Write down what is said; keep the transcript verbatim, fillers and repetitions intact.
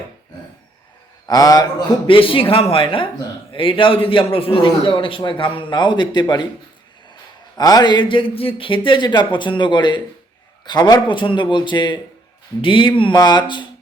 হ্যাঁ। আর খুব বেশি ঘাম হয় না। না। এটাও যদি আমরা ওষুধে দেখি যে অনেক সময় ঘাম নাও দেখতে পারি। আর এর যে যে খেতে যেটা পছন্দ করে, খাবার পছন্দ বলছে ডিম, মাছ।